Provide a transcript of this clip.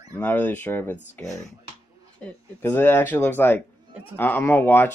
I'm not really sure if it's scary. Because it actually looks like I'm gonna watch.